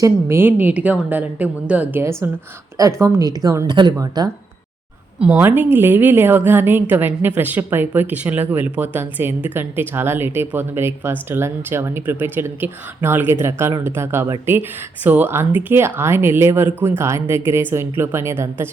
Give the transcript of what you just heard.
Kitchen main నీట్గా ఉండాలంటే ముందు ఆ గ్యాస్ ఉన్న ప్లాట్ఫామ్ నీట్గా ఉండాలి మాట. మార్నింగ్ లేవగానే ఇంకా వెంటనే ఫ్రెష్ అప్ అయిపోయి కిచెన్లోకి వెళ్ళిపోతాను. సో, ఎందుకంటే చాలా లేట్ అయిపోతుంది. బ్రేక్ఫాస్ట్, లంచ్ అవన్నీ ప్రిపేర్ చేయడానికి 4, 5 రకాలు వండుతా కాబట్టి. సో, అందుకే ఆయన వెళ్ళే వరకు ఇంకా ఆయన దగ్గరే. సో, ఇంట్లో పని అదంతా.